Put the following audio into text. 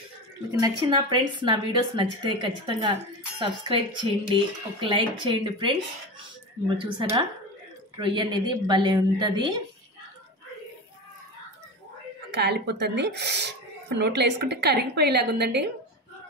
మీకు నచ్చిందా ఫ్రెండ్స్? నా వీడియోస్ నచ్చితే ఖచ్చితంగా సబ్స్క్రైబ్ చేయండి, ఒక లైక్ చేయండి ఫ్రెండ్స్. చూసారా, రొయ్య అనేది భలే ఉంటుంది, కాలిపోతుంది, నోట్లో వేసుకుంటే కరిగిపోయేలాగుందండి.